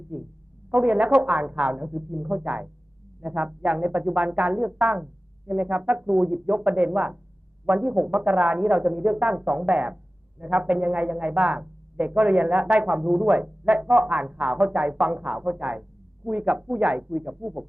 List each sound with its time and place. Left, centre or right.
0.1 s speech: right